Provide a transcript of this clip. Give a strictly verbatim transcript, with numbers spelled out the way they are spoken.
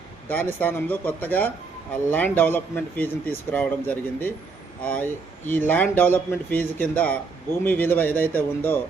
దాని స్థానంలో కొత్తగా ల్యాండ్ డెవలప్మెంట్ ఫీజుని తీసుకురావడం జరిగింది. ఈ land development fee కింద భూమి విలువ ఏదైతే ఉందో.